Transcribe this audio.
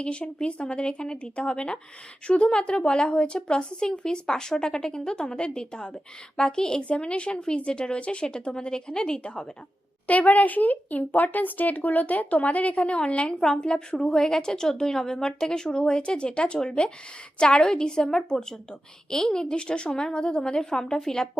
Application fees তোমাদের এখানে দিতে হবে না। শুধুমাত্র বলা হয়েছে প্রসেসিং ফিস 500 টাকাটা কিন্তু তোমাদের দিতে হবে। বাকি এক্সামিনেশন ফিস যেটা রয়েছে, সেটা তোমাদের এখানে দিতে হবে না। তো এবার আসি ইম্পর্টেন্ট ডেটগুলোতে। তোমাদের এখানে online form fill up শুরু হয়ে গেছে, 14ই নভেম্বর থেকে শুরু হয়েছে, যেটা চলবে 4ই ডিসেম্বর পর্যন্ত। এই নির্দিষ্ট সময়ের মধ্যে তোমাদের ফর্মটা ফিল আপ।